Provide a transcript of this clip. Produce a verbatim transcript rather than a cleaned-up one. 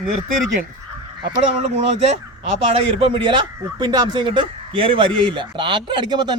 നിർത്തിയിരിക്കുകയാണ്. അപ്പോൾ നമ്മൾ ഗുണം വെച്ചാൽ ആ പാടെ ഈർപ്പം പിടിയല, ഉപ്പിന്റെ അംശം ഇങ്ങോട്ട് കയറി വരികയില്ല. ട്രാക്ടർ അടിക്കുമ്പോൾ തന്നെ.